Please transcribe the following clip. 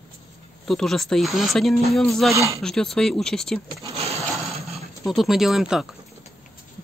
Тут уже стоит у нас один миньон сзади, ждет своей участи. Вот тут мы делаем так.